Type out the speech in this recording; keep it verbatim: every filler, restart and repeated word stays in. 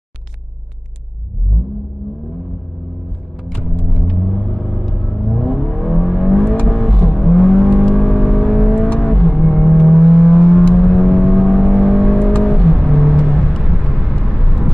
(no speech)